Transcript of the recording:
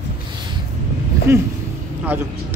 आ जाओ।